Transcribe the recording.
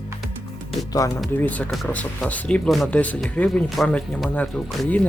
Детально, дивіться, яка красота. Срібло на 10 гривень, пам'ятні монети України.